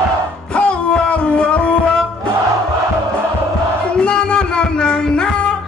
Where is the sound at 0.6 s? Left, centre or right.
Left.